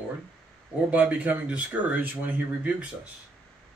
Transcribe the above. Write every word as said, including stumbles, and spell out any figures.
Lord, or by becoming discouraged when he rebukes us.